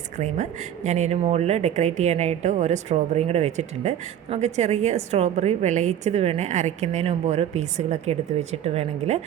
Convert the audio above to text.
Ice cream ഞാൻ ഇതിന് മുകളിൽ ഡെക്കറേറ്റ് ചെയ്യാനായിട്ട് ഓരോ സ്ട്രോബെറിയും കൂടെ വെച്ചിട്ടുണ്ട്. നമുക്ക് ചെറിയ സ്ട്രോബെറി വിളയിച്ചത് വേണേൽ അരയ്ക്കുന്നതിന് മുമ്പ് ഓരോ പീസുകളൊക്കെ എടുത്ത് വെച്ചിട്ട് വേണമെങ്കിൽ.